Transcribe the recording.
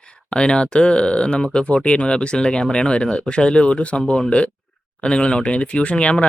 അതിനകത്ത് നമുക്ക് 48 മെഗാ പിക്സലിന്റെ ക്യാമറയാണ് വരുന്നത്. പക്ഷേ അതിൽ ഒരു സംഭവമുണ്ട്, അത് നിങ്ങൾ നോട്ട് ചെയ്യണം. ഇത് ഫ്യൂഷൻ ക്യാമറ.